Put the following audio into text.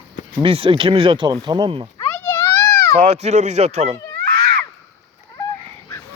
Biz ikimiz yatalım, tamam mı? Hayır. Fatih'le biz yatalım.